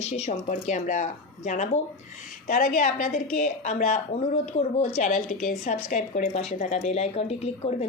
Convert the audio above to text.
সে সম্পর্কে আমরা জানাবো। তার আগে আপনাদেরকে আমরা অনুরোধ করব, চ্যানেলটিকে সাবস্ক্রাইব করে পাশে থাকা বেল আইকনটি ক্লিক করবেন।